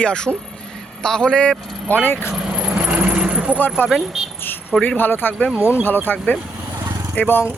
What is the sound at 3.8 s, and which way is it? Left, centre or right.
Speech, centre.